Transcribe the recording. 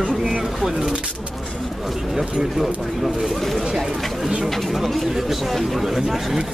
Не виходять. Я своє діло там.